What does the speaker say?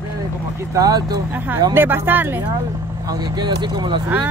Como aquí está alto, le vamos a echar material, aunque quede así como la subida.